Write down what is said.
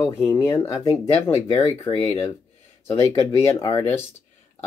Bohemian. I think definitely very creative. So they could be an artist.